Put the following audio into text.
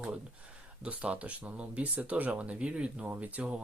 достаточно. Ну, біси тоже вони вірують, але від цього.